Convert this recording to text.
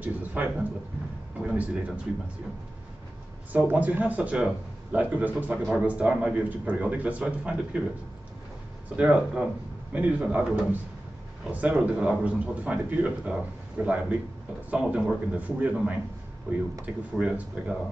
Achieves 5 bands, but we only see data in 3 bands here. So once you have such a light curve that looks like a variable star, in my view, periodic, let's try to find the period. So there are many different algorithms, or several different algorithms how to find the period reliably. But some of them work in the Fourier domain, where you take a Fourier